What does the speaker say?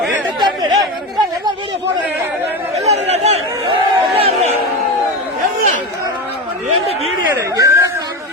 Video.